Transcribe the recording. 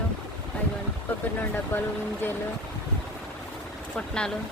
అదిగోండి కొబ్బరి నూనె డబ్బాలు, ఉంజలు, పుట్నాలు.